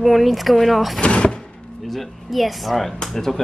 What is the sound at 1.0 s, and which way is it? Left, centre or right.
Speech, left.